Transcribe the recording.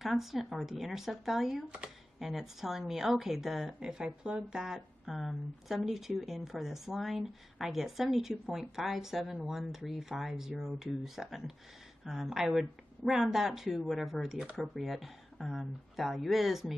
Constant or the intercept value, and it's telling me, okay, if I plug that 72 in for this line, I get 72.57135027. I would round that to whatever the appropriate value is.